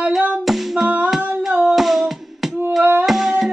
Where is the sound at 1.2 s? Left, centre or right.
Right.